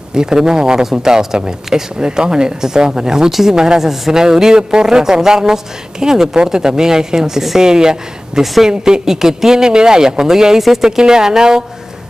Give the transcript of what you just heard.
Y esperemos con resultados también. Eso, de todas maneras. De todas maneras. Muchísimas gracias a Zenaida Uribe por recordarnos que en el deporte también hay gente seria, decente y que tiene medallas. Cuando ella dice, este aquí le ha ganado,